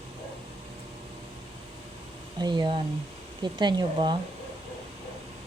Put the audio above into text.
Ayan. Kita nyo ba?